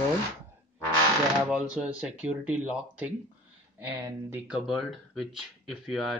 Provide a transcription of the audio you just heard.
They have also a security lock thing and the cupboard, which if you are